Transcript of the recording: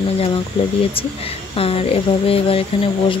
জামা খুলে দিয়েছি। আর এভাবে এবার এখানে বসবো।